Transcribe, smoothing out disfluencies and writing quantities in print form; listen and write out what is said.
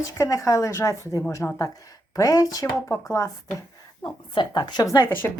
Нехай лежать, сюди можна отак печиво покласти. Ну, це так, щоб, знаєте, щоб.